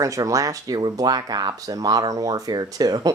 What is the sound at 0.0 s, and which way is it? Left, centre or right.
Speech, right.